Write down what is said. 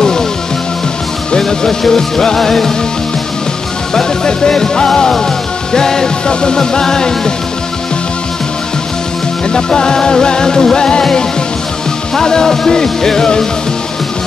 When I should cry, but the step hard gets up in my mind, and I ran away. I don't feel.